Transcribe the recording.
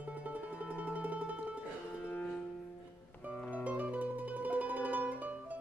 (no speech)